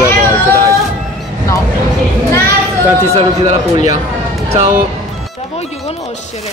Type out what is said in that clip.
Due volte, dai. No. Tanti saluti dalla Puglia. Ciao. La voglio conoscere.